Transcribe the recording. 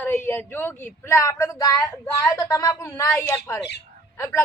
યાર જોગી પેલા આપણે તો ગાય ગાય તો તમાકુ ના યાર ફરે અને પેલા.